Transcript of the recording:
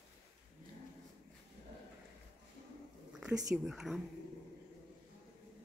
Красивый храм.